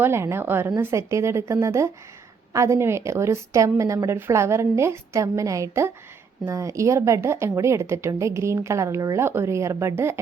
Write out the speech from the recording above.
പോലെയാണ് ഓരോന്ന് സെറ്റ് ചെയ്തെടുക്കുന്നത്. അതിന് ഒരു സ്റ്റെം, നമ്മുടെ ഒരു ഫ്ലവറിന്റെ സ്റ്റെമ്മിനായിട്ട് ഇയർ ബഡ് കൂടി എടുത്തിട്ടുണ്ട്. ഗ്രീൻ കളറിലുള്ള ഒരു ഇയർ ബഡ്.